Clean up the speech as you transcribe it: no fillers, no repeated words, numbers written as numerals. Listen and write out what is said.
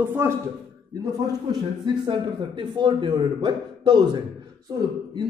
So first, in the first question, 634 divided by 1000. So in